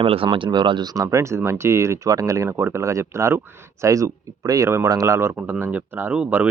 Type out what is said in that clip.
పిల్లలకు సంబంధించిన వివరాలు చూస్తున్నాం ఫ్రెండ్స్. ఇది మంచి రిచ్ వాటం కలిగిన కోడి పిల్లగా చెప్తున్నారు. సైజు ఇప్పుడే 23 అంగుళాల వరకు ఉంటుందని చెప్తున్నారు. బరువు.